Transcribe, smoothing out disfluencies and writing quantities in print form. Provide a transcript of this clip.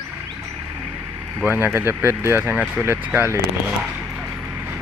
Buahnya kejepit, dia sangat sulit sekali ini.